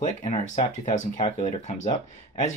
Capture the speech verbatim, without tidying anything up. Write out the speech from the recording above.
Click and our S A P two thousand calculator comes up. As